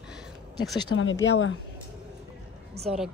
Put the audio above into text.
Jak coś, to mamy białe. Wzorek.